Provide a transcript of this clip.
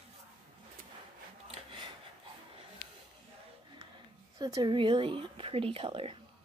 So it's a really pretty color.